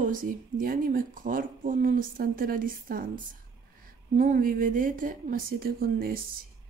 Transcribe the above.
Di anima e corpo nonostante la distanza. Non vi vedete, ma siete connessi.